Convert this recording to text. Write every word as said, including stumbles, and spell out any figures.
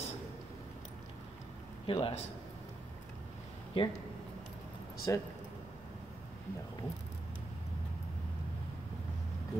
Here, lass. Here. Sit. No.